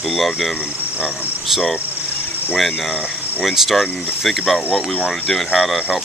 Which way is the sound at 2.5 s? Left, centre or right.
Centre.